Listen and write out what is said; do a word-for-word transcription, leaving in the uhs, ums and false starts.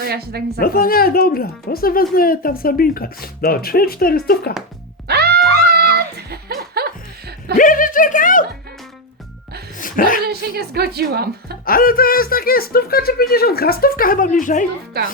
Ja się tak nie zakładam. No to nie, dobra, to sobie wezmę tam Sabinkę. No, trzy, cztery, stówka. Wierzycie to? Dobrze, że się nie zgodziłam. Ale to jest takie stówka czy pięćdziesiątka? Stówka chyba bliżej. Stówka.